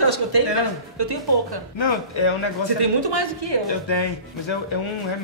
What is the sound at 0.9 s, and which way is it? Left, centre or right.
Speech, right.